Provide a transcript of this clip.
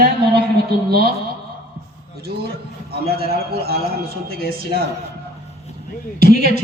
রহমতুল্লাহ। হুজুর, আমরা জালালপুর আল্লাহ মিশন থেকে এসেছিলাম। ঠিক আছে।